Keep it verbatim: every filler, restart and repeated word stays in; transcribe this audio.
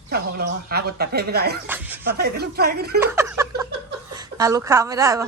ช่างของเราหาคนตัดให้ไม่ได้ ตัดให้แต่ลูกชายก็ได้ หาลูกค้าไม่ได้ปะ